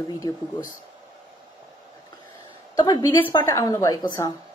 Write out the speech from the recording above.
Video पुगोस्। तपाईँ विदेशबाट आउनु भएको छ।